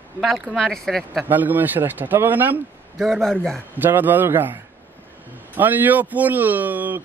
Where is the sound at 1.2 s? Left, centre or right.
Right.